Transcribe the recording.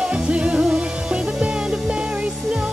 Too, with a band of merry snow.